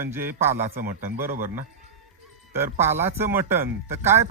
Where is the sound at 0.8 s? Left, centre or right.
Right.